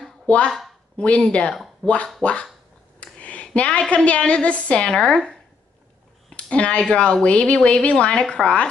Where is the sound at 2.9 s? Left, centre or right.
Left.